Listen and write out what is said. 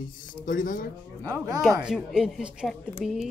30 Vanguard? No, God. Got you in his track to be.